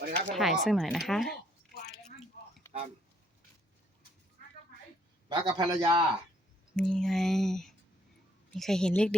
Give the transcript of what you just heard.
ถ่ายสักหน่อยนะคะ ครับ มากับภรรยา นี่ไง มีใครเห็นเลข